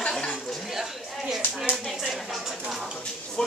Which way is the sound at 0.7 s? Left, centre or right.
Centre.